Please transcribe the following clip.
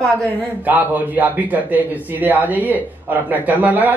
आ गए हैं। का भौजी, आप भी कहते हैं कि सीधे आ जाइए और अपना कैमरा लगा।